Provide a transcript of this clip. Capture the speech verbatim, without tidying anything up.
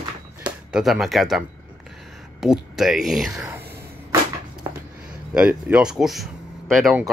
Tätä mä käytän putteihin. Ja joskus pedon.